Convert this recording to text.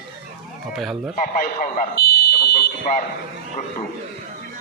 পাপাই হালদার। পাপাই হালদার এবং গোলকিপার গুড্ডু।